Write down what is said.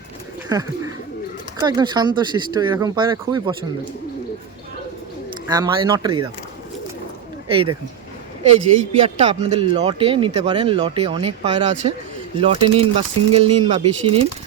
একদম শান্ত শিষ্ট, এরকম পায়রা খুবই পছন্দ। হ্যাঁ, নটটা দিয়ে দাও। এই দেখুন, এই যে এই পেয়ারটা আপনাদের লটে নিতে পারেন। লটে অনেক পায়রা আছে, লটে নিন বা সিঙ্গেল নিন বা বেশি নিন।